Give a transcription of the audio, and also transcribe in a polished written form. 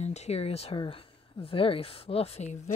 And here is her very fluffy,